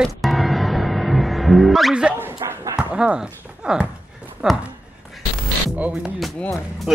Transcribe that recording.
Huh. Huh. Huh. All we need is one.